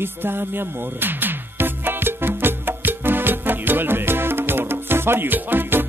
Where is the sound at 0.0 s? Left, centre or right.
Right.